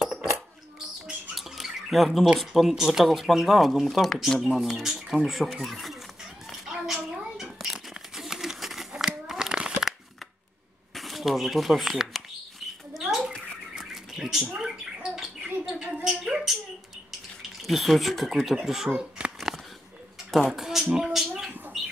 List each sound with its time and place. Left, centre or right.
0.0 s coin: centre
1.3 s squawk: centre
2.7 s speech: centre
6.5 s a sound: centre
7.6 s crumpling: centre
11.0 s speech: centre
12.9 s rodents: centre
13.7 s a sound: centre
15.1 s bird: centre
17.6 s speech: centre
19.2 s a sound: centre
20.2 s a sound: centre